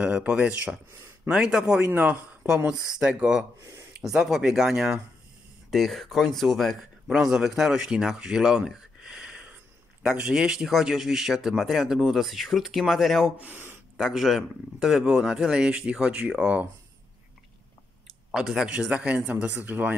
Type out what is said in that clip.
powietrza. No i to powinno pomóc z tego zapobiegania tych końcówek brązowych na roślinach zielonych. Także jeśli chodzi oczywiście o ten materiał, to był dosyć krótki materiał. Także to by było na tyle, jeśli chodzi o to. Także zachęcam do subskrybowania.